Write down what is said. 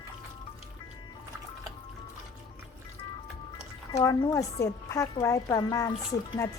พอนวดเสร็จพักไว้ประมาณ 10 นาท